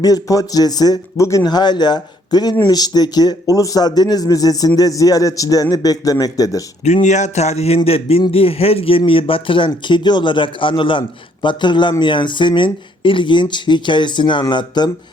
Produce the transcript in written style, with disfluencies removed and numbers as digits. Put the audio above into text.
Bir portresi bugün hala Greenwich'teki Ulusal Deniz Müzesi'nde ziyaretçilerini beklemektedir. Dünya tarihinde bindiği her gemiyi batıran kedi olarak anılan batırılamayan Sam'in ilginç hikayesini anlattım.